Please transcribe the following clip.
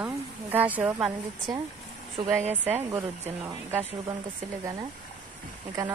ঘাসেও পানি দিচ্ছে, শুকায় গেছে গরুর জন্য। ঘাস রোপণ করছিল এখানে। এখানে।